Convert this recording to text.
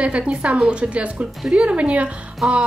Этот не самый лучший для скульптурирования.